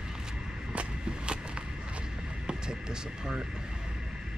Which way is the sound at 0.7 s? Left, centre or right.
Right.